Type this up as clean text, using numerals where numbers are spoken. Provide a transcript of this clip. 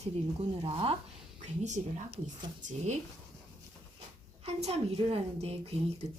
일구느라 괭이질을 하고 있었지. 한참 일을 하는데 괭이 끝.